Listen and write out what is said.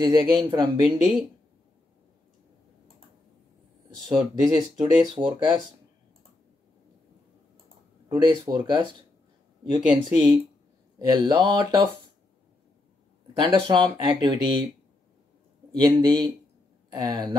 This is again from Bindi. So this is today's forecast. Today's forecast, you can see a lot of thunderstorm activity in the